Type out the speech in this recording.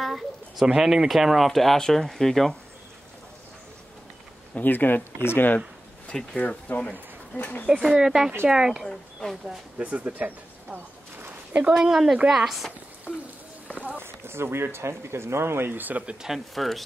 So I'm handing the camera off to Asher. Here you go. And he's gonna take care of filming. This is our backyard. This is the tent. Oh. They're going on the grass. This is a weird tent because normally you set up the tent first.